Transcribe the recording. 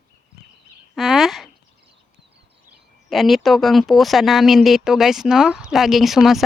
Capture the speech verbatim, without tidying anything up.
Ha? Ganito ang pusa namin dito, guys, no? Laging sumasama.